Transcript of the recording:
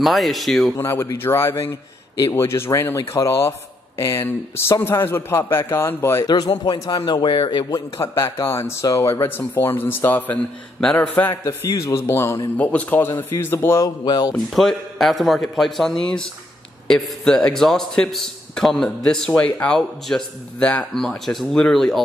My issue, when I would be driving, it would just randomly cut off and sometimes would pop back on, but there was one point in time though where it wouldn't cut back on. So I read some forums and stuff, and matter of fact, the fuse was blown. And what was causing the fuse to blow? Well, when you put aftermarket pipes on these, if the exhaust tips come this way out just that much, it's literally all